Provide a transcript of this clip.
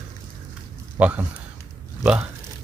Bakın. Bu da.